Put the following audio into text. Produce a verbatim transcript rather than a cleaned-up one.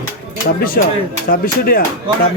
ছাব্বিশশো, ছাব্বিশশো টাকা।